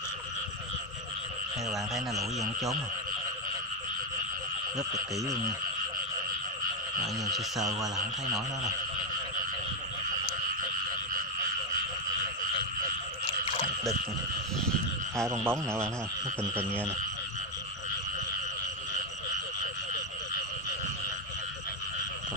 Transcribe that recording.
Đây các bạn thấy nó lủi vô nó trốn rồi, rất là kỹ luôn nha. Các bạn nhìn sơ sơ qua là không thấy nổi nó đâu. Đực hai bong bóng nè các bạn thấy không, nó phình phình ra nè.